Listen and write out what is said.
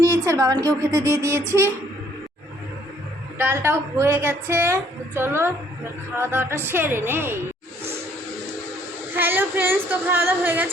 নিয়েছি আর বাবানকেও খেতে দিয়ে দিয়েছি। ডালটাও হয়ে গেছে, তো চলো এবার খাওয়া দাওয়াটা সেরে নেই। হ্যালো ফ্রেন্ডস, তো খাওয়া দাওয়া হয়ে গেছে।